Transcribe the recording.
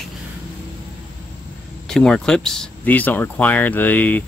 Two more clips. These don't require the